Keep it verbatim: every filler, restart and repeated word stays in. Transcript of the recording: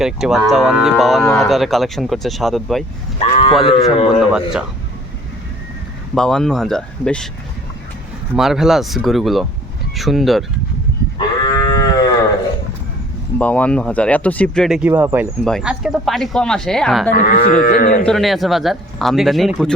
একটি বাচ্চা অনলি বাউান্ন হাজারে কালেকশন করছে শাহাদত ভাই। কোয়ালিটি সম্পন্ন বাচ্চা, বাউান্ন হাজার। বেশ মার্ভেলাস গরুগুলো, সুন্দর। বাউান্ন হাজার, এত চিপ রেটে কিভাবে পাইলেন ভাই? আজকে তো পাটি কম আসে, আমদানি প্রচুর হয়েছে, নিয়ন্ত্রণে আছে বাজার। আমদানি প্রচুর।